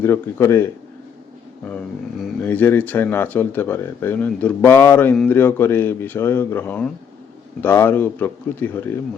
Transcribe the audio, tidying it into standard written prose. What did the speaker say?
ইন্দ্রিয় কী করে নিজের ইচ্ছায় না চলতে পারে, তাই জন্য দুর্বার ইন্দ্রিয় করে বিষয় গ্রহণ, দারু প্রকৃতি হরে।